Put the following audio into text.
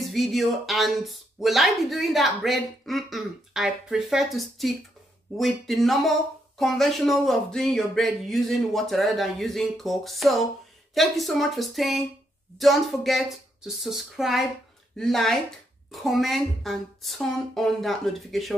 Video. And will I be doing that bread? I prefer to stick with the normal conventional way of doing your bread using water rather than using Coke. So thank you so much for staying. Don't forget to subscribe, like, comment, and turn on that notification.